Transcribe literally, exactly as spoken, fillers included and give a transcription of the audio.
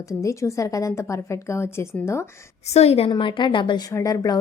అవుతుంది. చూసారు కదా ఎంత పర్ఫెక్ట్గా వచ్చేసిందో. సో ఇదనమాట double shoulder blouse.